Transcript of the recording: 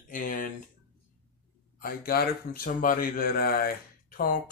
And I got it from somebody that I talked